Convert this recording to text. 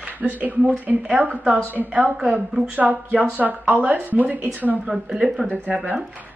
Dus ik moet in elke tas, in elke broekzak, jaszak, alles, moet ik iets van een lipproduct hebben.